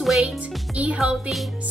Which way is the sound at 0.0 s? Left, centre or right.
Centre.